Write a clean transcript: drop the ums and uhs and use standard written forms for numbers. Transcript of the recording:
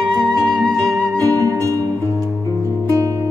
(no speech)